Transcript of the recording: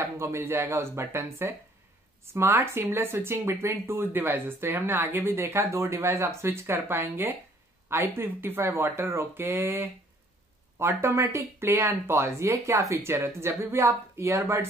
आपको मिल जाएगा उस बटन से। Smart seamless switching between two devices, तो ये हमने आगे भी देखा, दो डिवाइस आप स्विच कर पाएंगे। IP55 water, okay. Automatic play and pause, ये क्या फीचर है? तो जब भी आप ईयरबड्स